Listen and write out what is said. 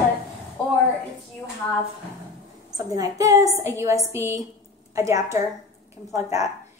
Or if you have something like this, a USB adapter, you can plug that.